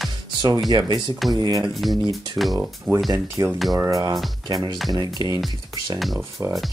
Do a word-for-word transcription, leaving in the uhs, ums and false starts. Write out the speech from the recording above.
So yeah, basically uh, you need to wait until your uh, camera is gonna gain fifty percent of uh,